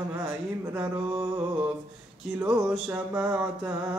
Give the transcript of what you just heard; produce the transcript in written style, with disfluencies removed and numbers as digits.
לרוב, כי לא שמעת.